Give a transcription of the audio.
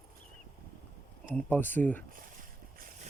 หงเป่าซือ